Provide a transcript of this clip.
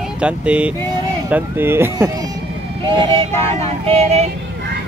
Cantik. Cantik. Kiri kanan kiri.